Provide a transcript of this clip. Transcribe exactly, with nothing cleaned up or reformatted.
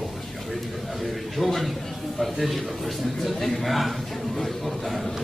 Avere, avere giovani partecipi a questa iniziativa, ma anche, vorrei ricordare,